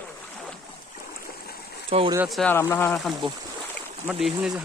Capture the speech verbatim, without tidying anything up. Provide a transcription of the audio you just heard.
সব উড়ে যাচ্ছে আর আমরা হাঁটবো। আমরা ডিসিশন নিয়েছি।